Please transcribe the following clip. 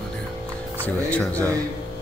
See what it turns out.